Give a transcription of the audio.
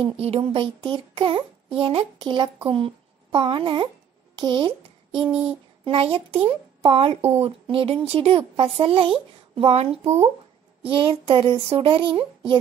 இடும்பை தீர்க்க எனக் கிளக்கும் பாண கேள் இனி நயத்தின் பால் ஊர் நெடுஞ்சிடு பசலை வான்பூ ஏர்தரு சுடரின்.